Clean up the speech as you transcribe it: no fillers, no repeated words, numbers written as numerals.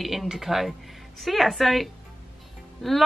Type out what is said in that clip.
Indico. So yeah, so